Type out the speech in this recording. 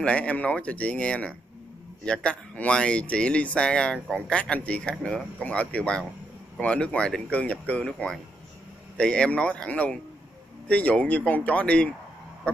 Lẽ em nói cho chị nghe nè, và ngoài chị Lisa ra còn các anh chị khác nữa cũng ở kiều bào, cũng ở nước ngoài định cư nhập cư nước ngoài. Thì em nói thẳng luôn, thí dụ như con chó điên.